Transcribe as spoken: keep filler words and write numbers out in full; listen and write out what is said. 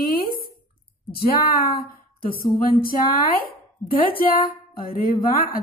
જા, તો સુવંચાય ધજા. અરે વાહ!